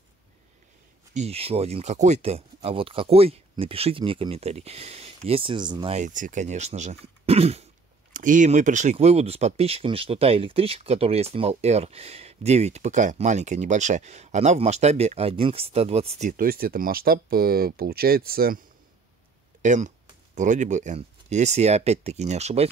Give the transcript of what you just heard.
И еще один какой-то. А вот какой, напишите мне комментарий. Если знаете, конечно же. И мы пришли к выводу с подписчиками, что та электричка, которую я снимал, R9 ПК, маленькая, небольшая, она в масштабе 1 к 120. То есть это масштаб получается N, вроде бы N. Если я опять-таки не ошибаюсь.